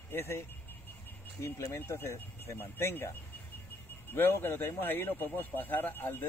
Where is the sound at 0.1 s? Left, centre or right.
Left.